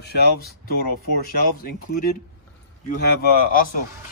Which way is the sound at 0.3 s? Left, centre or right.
Left.